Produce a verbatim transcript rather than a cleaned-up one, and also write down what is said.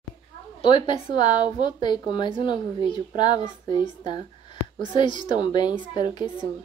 Oi pessoal, voltei com mais um novo vídeo pra vocês, tá? Vocês estão bem? Espero que sim.